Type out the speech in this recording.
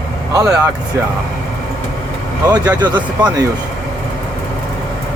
Ale akcja. O, dziadzio zasypany już.